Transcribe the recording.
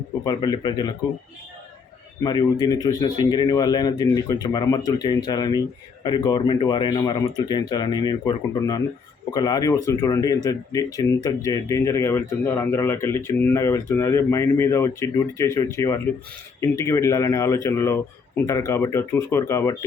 భూపాలపల్లి ప్రజలకు. మరియు దీన్ని చూసిన సింగరేణి వాళ్ళైనా దీన్ని కొంచెం మరమ్మతులు చేయించాలని, మరియు గవర్నమెంట్ వారైనా మరమ్మతులు చేయించాలని నేను కోరుకుంటున్నాను. ఒక లారీ వస్తుంది చూడండి, ఎంత డేంజర్గా వెళ్తుందో. ఆంధ్రాలోకి వెళ్ళి చిన్నగా వెళ్తుంది. అదే మైన్ మీద వచ్చి డ్యూటీ చేసి వచ్చి వాళ్ళు ఇంటికి వెళ్ళాలనే ఆలోచనలో ఉంటారు కాబట్టి చూసుకోరు కాబట్టి.